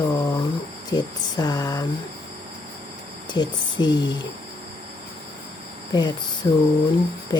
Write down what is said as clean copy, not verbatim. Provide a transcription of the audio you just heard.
2 73 74 80